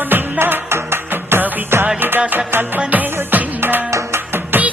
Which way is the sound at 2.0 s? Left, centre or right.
Right.